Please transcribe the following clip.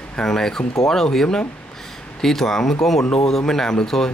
Hàng này không có đâu, hiếm lắm. Thi thoảng mới có một lô thôi mới làm được thôi.